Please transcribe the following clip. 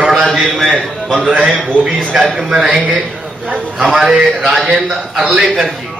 Noida jail में बंद रहे, वो भी इस कार्यक्रम में रहेंगे। हमारे राजेंद्र अर्लेकर जी,